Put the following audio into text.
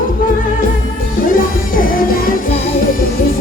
มา รักเธอแล้วใจไม่